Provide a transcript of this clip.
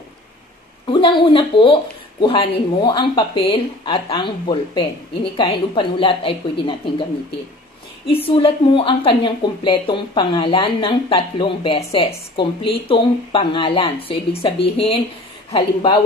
Unang-una po, kuhanin mo ang papel at ang ballpen. Any kind of panulat ay pwede natin gamitin. Isulat mo ang kanyang kumpletong pangalan ng 3 beses. Kumpletong pangalan. So, ibig sabihin, halimbawa,